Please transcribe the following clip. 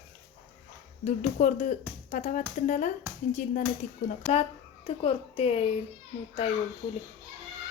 ದುಡ್ಡು ಕೊರ್ದು ಪತ ಬತ್ತುಂಡಲ ಇಂಚಿಂದನೆ ತಿಕ್ಕುನ. ಲತ್ತ್ ಕೊರ್ತೆ 150 ತೂಲೆ.